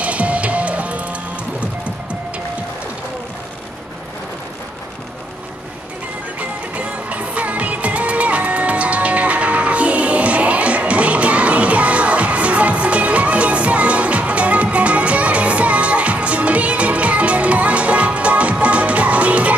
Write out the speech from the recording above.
이 소리 들려. Here we go, we go. 세상 속에 나의 sign 따라 따라 줄을 서. 준비됐다면 up up up up up. We go.